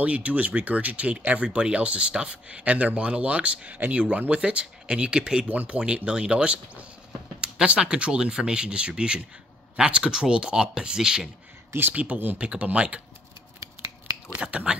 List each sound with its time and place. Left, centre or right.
0.0 s speech: right
5.5 s speech: right; by 11.2 s centre
11.9 s speech: right
14.4 s speech: right